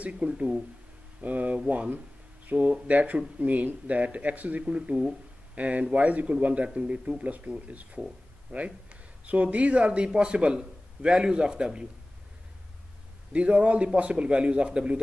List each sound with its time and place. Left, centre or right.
0.0 s speech: right
1.2 s speech: right
13.3 s speech: right